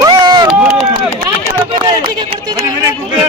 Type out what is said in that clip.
ಯಾಕೆ ಗುಬ್ಬಿ ಕೊಡ್ತಿದ್ದೀವಿ?